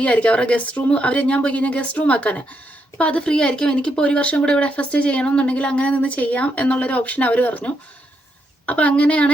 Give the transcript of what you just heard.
ആയിരിക്കും. അവരുടെ guest room, അവർ ഞാൻ പോയി കഴിഞ്ഞാൽ ഗസ്റ്റ് റൂം ആക്കാൻ, അപ്പോൾ അത് ഫ്രീ ആയിരിക്കും. എനിക്കിപ്പോൾ ഒരു വർഷം കൂടെ ഇവിടെ FSJ ചെയ്യണമെന്നുണ്ടെങ്കിൽ അങ്ങനെ നിന്ന് ചെയ്യാം എന്നുള്ളൊരു ഓപ്ഷൻ അവർ പറഞ്ഞു. അപ്പോൾ അങ്ങനെയാണ്.